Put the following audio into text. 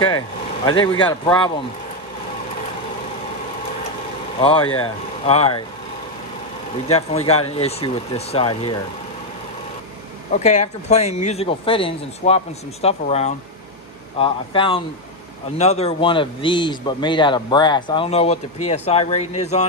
Okay, I think we got a problem. Oh yeah, all right. We definitely got an issue with this side here. Okay, after playing musical fittings and swapping some stuff around, I found another one of these, but made out of brass. I don't know what the PSI rating is on.